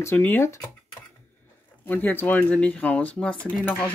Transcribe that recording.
Funktioniert. Und jetzt wollen sie nicht raus. Machst du die noch aus?